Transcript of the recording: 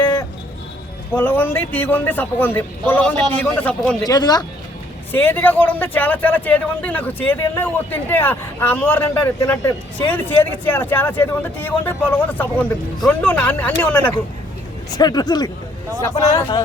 పుల్ల ఉంది, తీగ ఉంది, సప్పగుంది. పుల్ల ఉంది, తీగ ఉంది, సప్పగుంది. చేదుగా? చేదుగా కూడా ఉంది, చాలా చాలా చేదు ఉంది. నాకు చేదు తింటే ఆ అమ్మవారు తింటారు తిన్నట్టు. చేదుకి చాలా చాలా చేదు ఉంది, తీగ ఉంది, పొలం ఉంది, సప్పగుంది. రెండు అన్నీ ఉన్నాయి నాకు. చెప్పనా?